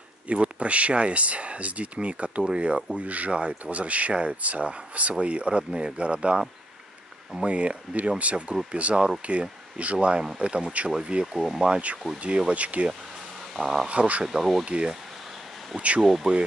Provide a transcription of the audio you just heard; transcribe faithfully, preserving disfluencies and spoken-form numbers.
И вот, прощаясь с детьми, которые уезжают, возвращаются в свои родные города, мы беремся в группе за руки и желаем этому человеку, мальчику, девочке, хорошей дороги, учебы.